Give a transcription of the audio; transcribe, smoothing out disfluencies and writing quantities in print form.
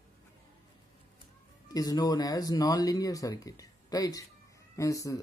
is known as non-linear circuit, right? Means